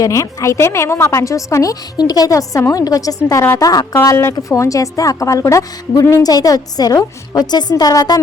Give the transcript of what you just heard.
అయితే మేము మా పని చూసుకొని ఇంటికైతే వస్తాము. ఇంటికి వచ్చేసిన తర్వాత అక్క వాళ్ళకి ఫోన్ చేస్తే అక్క వాళ్ళు కూడా గుడి నుంచి అయితే వచ్చేసారు. వచ్చేసిన తర్వాత.